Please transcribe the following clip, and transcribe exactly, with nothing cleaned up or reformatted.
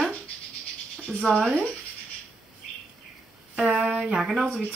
Soll, äh, ja, genauso wie